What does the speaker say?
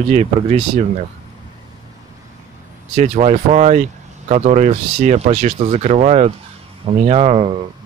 Людей прогрессивных. Сеть Wi-Fi, которые все почти что закрывают. У меня.